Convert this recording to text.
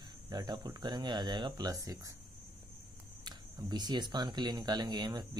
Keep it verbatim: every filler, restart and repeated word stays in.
Data put करेंगे, आ जाएगा plus six. B C span के लिए निकालेंगे M F.